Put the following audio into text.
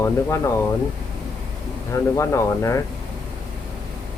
อนนึกว่าหนอน นะครับนึกว่าหนอนนะ